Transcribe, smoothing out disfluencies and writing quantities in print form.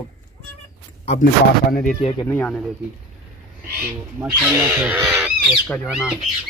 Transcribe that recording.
अपने पास आने देती है कि नहीं आने देती। तो माशाअल्लाह से इसका जो है ना।